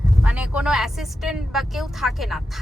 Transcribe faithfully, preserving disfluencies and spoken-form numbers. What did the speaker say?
মানে কোনো অ্যাসিস্ট্যান্ট বা কেউ থাকে না।